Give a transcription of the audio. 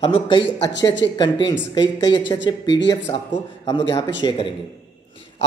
हम लोग कई अच्छे अच्छे कंटेंट्स, कई अच्छे अच्छे PDFs आपको हम लोग यहाँ पे शेयर करेंगे।